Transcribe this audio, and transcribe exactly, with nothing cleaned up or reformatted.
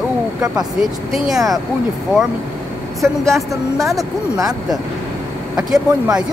O capacete, tem a uniforme. Você não gasta nada com nada. Aqui é bom demais.